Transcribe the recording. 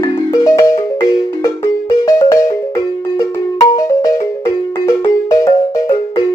(no speech)